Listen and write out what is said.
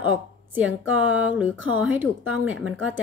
ออกเสียงกอหรือคอให้ถูกต้องเนี่ยมันก็จะ